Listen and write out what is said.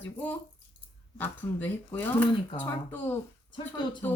가지고 납품도 했고요. 그러니까. 철도. 철도.